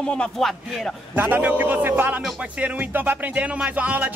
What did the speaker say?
Tomou uma voadeira. Nada a ver o que você fala, meu parceiro, então vai aprendendo mais uma aula de